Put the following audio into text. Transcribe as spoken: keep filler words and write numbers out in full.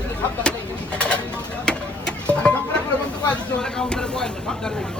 সাবধানে। আমি সবগুলো করে বন্ধ করে দিচ্ছি, অনেক কাউন্টারে বয় না, সাবধানে।